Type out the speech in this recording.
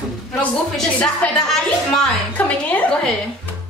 No goofy shit. That ass is mine. Come again? Go ahead.